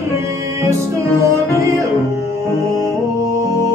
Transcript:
Cristo.